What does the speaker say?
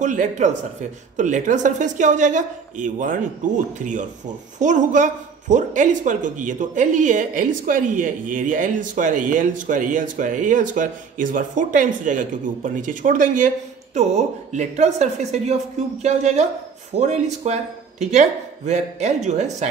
Lateral surface. तो lateral surface क्या हो जाएगा, ए 1 2 3 और 4, 4 होगा, 4L square, क्योंकि ये तो एल ही है, एल स्क्वायर ही है, ये area L square है, ये एल स्क्वायर है, ये एल स्क्वायर है, ये एल स्क्वायर। इस बार 4 टाइम्स हो जाएगा क्योंकि ऊपर नीचे छोड़ देंगे। तो lateral surface area of cube क्या हो जाएगा, 4L square, ठीक है, वेयर एल जो है।